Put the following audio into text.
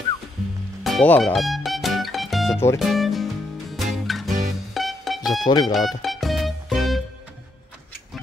Ova vrata. Zatvori. Zatvori vrata.